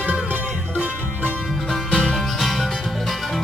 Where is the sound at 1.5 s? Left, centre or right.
Centre.